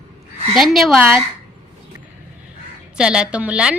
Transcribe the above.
धन्यवाद. चला तर मुलांना.